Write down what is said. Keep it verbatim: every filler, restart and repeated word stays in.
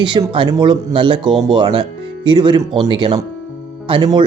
അനീഷും അനുമോളും നല്ല കോംബോ ആണ്. ഇരുവരും ഒന്നിക്കണം. അനുമോൾ.